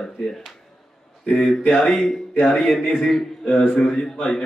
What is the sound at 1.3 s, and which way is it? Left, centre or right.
A man's voice, centre.